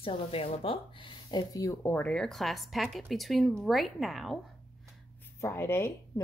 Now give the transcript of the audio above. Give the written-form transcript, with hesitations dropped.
Still available if you order your class packet between right now, Friday,